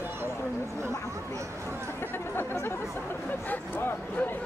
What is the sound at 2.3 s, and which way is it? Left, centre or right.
Chatter, left.